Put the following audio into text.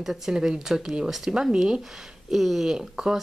Per i giochi dei vostri bambini e cosa.